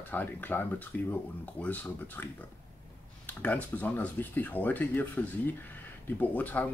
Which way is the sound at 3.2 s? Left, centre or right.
Left.